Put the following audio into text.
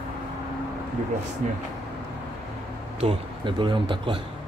Kdy vlastně to nebylo jenom takhle.